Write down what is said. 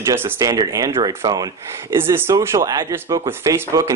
Just a standard Android phone is this social address book with Facebook.